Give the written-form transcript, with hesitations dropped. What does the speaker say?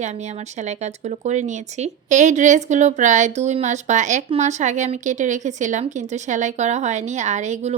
আমি আমার সেলাই কাজগুলো করে নিয়েছি। এই ড্রেসগুলো প্রায় 2 মাস বা 1 মাস আগে আমি কেটে রেখেছিলাম, কিন্তু সেলাই করা হয়নি। আর এগুলো